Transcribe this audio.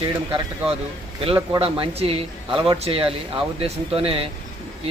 చేయడం కరెక్ట్ కాదు. పిల్లలకు కూడా మంచి అలవాటు చేయాలి. ఆ ఉద్దేశంతోనే.